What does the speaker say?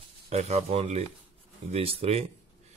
I have only these three.